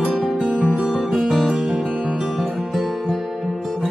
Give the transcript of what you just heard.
(no speech)